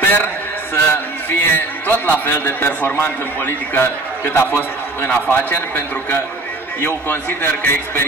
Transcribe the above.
Sper să fie tot la fel de performant în politică cât a fost în afaceri, pentru că eu consider că experiența